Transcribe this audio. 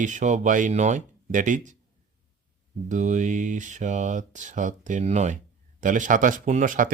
200 by 9, that is 2 7 7 9, তাহলে 27.7।